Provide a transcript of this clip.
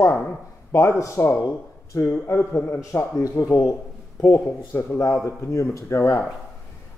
By the soul to open and shut these little portals that allow the pneuma to go out.